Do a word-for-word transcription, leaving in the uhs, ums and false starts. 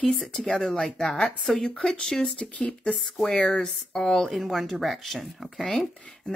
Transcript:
Piece it together like that. So you could choose to keep the squares all in one direction, okay? And